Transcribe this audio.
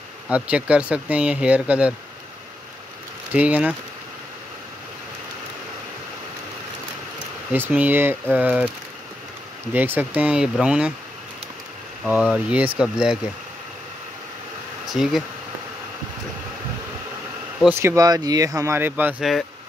आप चेक कर सकते हैं ये हेयर कलर, ठीक है ना। इसमें ये देख सकते हैं ये ब्राउन है और ये इसका ब्लैक है, ठीक है। उसके बाद ये हमारे पास है।